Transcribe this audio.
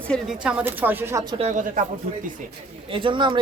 ছেড়ে দিচ্ছে, আমাদের 600-700 টাকা গজের কাপড় ঢুকতেছে। এই জন্য আমরা।